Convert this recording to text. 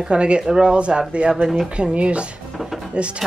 Going to get the rolls out of the oven. You can use this.